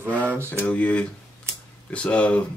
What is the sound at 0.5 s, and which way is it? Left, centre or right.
Speech, left.